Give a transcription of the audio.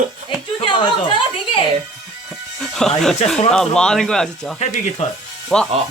엑조디아가 없잖아, 되게. 아, 이거 진짜 아, 뭐 하는 거야 진짜. 헤비 깃털. 와.